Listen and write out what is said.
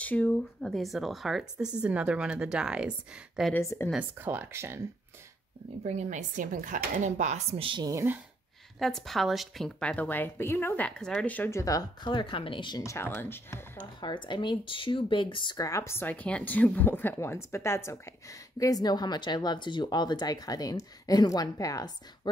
Two of these little hearts. This is another one of the dies that is in this collection. Let me bring in my Stampin' Cut and Emboss machine. That's polished pink, by the way, but you know that because I already showed you the color combination challenge. The hearts. I made two big scraps, so I can't do both at once, but that's okay. You guys know how much I love to do all the die cutting in one pass.